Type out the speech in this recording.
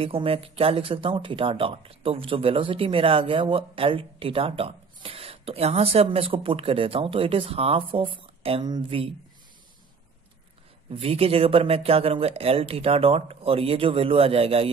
को मैं क्या लिख सकता हूँ, थीटा डॉट। तो जो वेलोसिटी मेरा आ गया वो L theta dot. तो यहां से अब मैं इसको पुट कर देता हूं, तो it is half of m v, v के जगह पर मैं क्या करूंगा L theta dot, और ये जो वैल्यू आ जाएगा।